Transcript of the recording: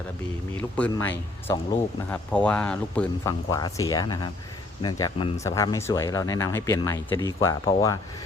ระบีมีลูกปืนใหม่ 2 ลูกนะครับ เพราะว่าลูกปืนฝั่งขวาเสียนะครับ เนื่องจากมันสภาพไม่สวยเราแนะนำให้เปลี่ยนใหม่จะดีกว่า เพราะว่า